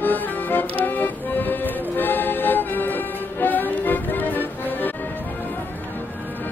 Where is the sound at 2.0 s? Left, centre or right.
Left.